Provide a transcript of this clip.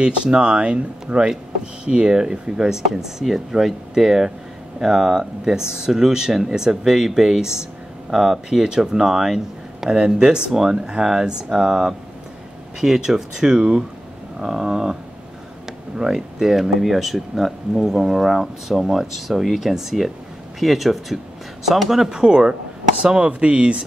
pH 9 right here, if you guys can see it right there. The solution is a very base, pH of 9, and then this one has pH of 2 right there. Maybe I should not move them around so much so you can see it. pH of 2. So I'm going to pour some of these.